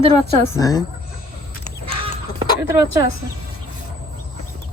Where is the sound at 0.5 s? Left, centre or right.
Centre.